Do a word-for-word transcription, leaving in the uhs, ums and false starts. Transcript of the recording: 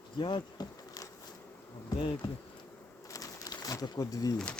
П'ять, а в деяких отако дві.